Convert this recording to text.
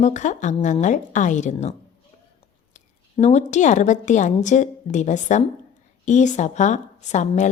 പ്രമുഖ അംഗങ്ങൾ ആയിരുന്നു. 165 ദിവസം ഈ സഭ.